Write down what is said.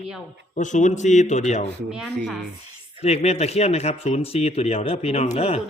เดียว โอ้04ตัวเดียว แม่นค่ะ เลขแม่ตะเคียนนะครับ04ตัวเดียวเด้อพี่น้องเด้อ ตัว